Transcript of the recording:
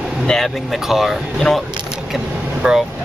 Nabbing the car. You know what? Fucking bro.